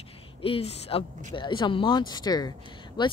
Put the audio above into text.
is a monster.